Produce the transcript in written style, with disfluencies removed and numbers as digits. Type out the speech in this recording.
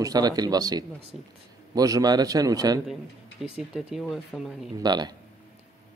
المشترك البسيط. بۆ ژمارە چەند و چەند؟ في 6 و8. بەڵێ.